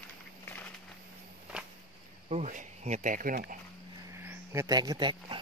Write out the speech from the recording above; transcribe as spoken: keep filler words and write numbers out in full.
โอ้ยเหงื่อแตกพี่น้อง เหงื่อแตกเหงื่อแตก